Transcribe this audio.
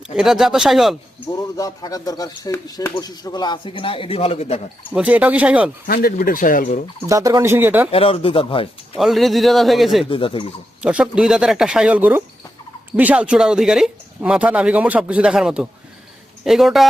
এটা জাত শাহিওয়াল। গরুর যা থাকার দরকার সেই সেই বৈশিষ্ট্যগুলো আছে কিনা এটি ভালো করে দেখান। বলছি এটাও কি শাহিওয়াল? 100 বিটের সাইহাল গরু। দাঁতের কন্ডিশন কি এটার? এরা ওর দুই দাঁত ভাই। অলরেডি দুই দাঁত হয়ে গেছে। দুই দাঁত হয়ে গেছে। দর্শক, দুই দাঁতের একটা শাহিওয়াল গরু, বিশাল চূড়ার অধিকারী, মাথা নাভি কম্বল সবকিছু দেখার মতো। এই গরুটা।